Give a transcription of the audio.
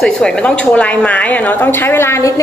สวยๆมันต้องโชว์ลายไม้อะเนาะต้องใช้เวลานิดนึง